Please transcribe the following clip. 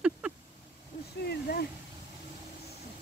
Слышишь, да?